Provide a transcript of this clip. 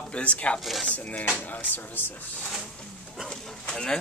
Is capitis and then cervicis. And then